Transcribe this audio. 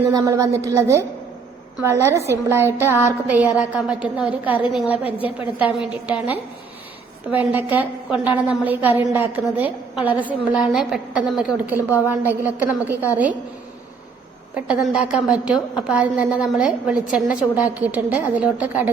ഇന്ന് നമ്മൾ വന്നിട്ടുള്ളത് വളരെ സിമ്പിളായിട്ട് ആർക്കും തയ്യാറാക്കാൻ പറ്റുന്ന ഒരു കറി നിങ്ങളെ പരിചയപ്പെടുത്താൻ വേണ്ടിയിട്ടാണ്. വെണ്ടക്ക കൊണ്ടാണ് നമ്മൾ ഈ കറി ഉണ്ടാക്കുന്നത്. വളരെ സിമ്പിളാണ്. പെട്ടെന്ന് നമുക്ക് എവിടേക്കെങ്കിലും പോകാനുണ്ടെങ്കിലൊക്കെ നമുക്ക് ഈ കറി പെട്ടെന്ന് ഉണ്ടാക്കാൻ പറ്റും. അപ്പോൾ ആദ്യം തന്നെ നമ്മൾ വെളിച്ചെണ്ണ ചൂടാക്കിയിട്ടുണ്ട്. അതിലോട്ട് കടുക്.